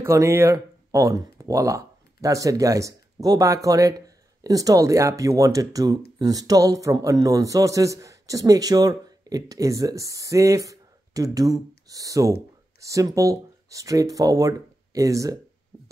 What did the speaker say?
Click on here, on, voila. That's it, guys. Go back on it, install the app you wanted to install from unknown sources. Just make sure it is safe to do so. Simple, straightforward is.